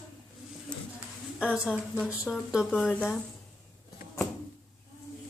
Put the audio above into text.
Evet arkadaşlar, bu da böyle.